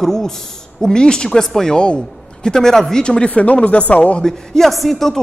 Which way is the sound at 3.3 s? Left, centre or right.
Left.